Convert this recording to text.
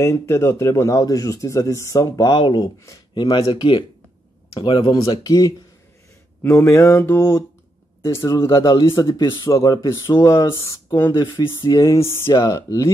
Do Tribunal de Justiça de São Paulo. E mais aqui, agora vamos aqui, nomeando terceiro lugar da lista de pessoas, agora pessoas com deficiência.